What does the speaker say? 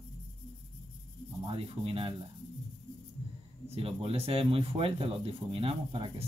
Vamos a difuminarla. Si los bordes se ven muy fuertes, los difuminamos para que